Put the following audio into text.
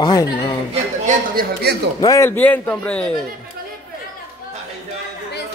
Ay, no. El viento, viejo, el viento. No es el viento, hombre.